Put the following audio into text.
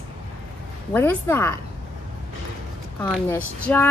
What is that? On this giant